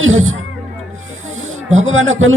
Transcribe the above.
Bagobana ko.